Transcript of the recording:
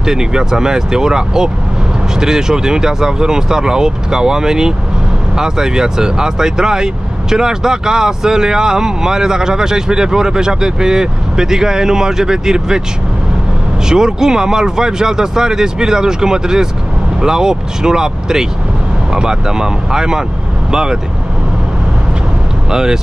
Puternic viața mea, este ora 8 și 38 de minute, asta am un start la 8 ca oamenii. Asta e viață, asta e trai. Ce n-aș da ca să le am, mai ales dacă aș avea 16 pe oră pe 7 pe tigaie, nu mă ajunge pe tir veci. Și oricum am alt vibe și altă stare de spirit atunci când mă trezesc la 8 și nu la 3. Mă bată, mamă. Hai, man, bagă-te.